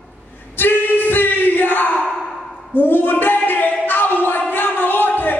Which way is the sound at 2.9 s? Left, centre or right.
Left.